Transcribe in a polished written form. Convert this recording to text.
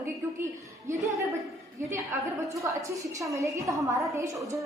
क्योंकि यदि अगर बच्चों को अच्छी शिक्षा मिलेगी तो हमारा देश उज्जवल।